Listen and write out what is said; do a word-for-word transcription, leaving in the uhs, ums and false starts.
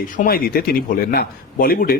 সময় দিতে তিনি ভোলেন না। বলিউডের।